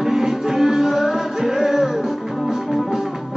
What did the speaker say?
Me to the jail.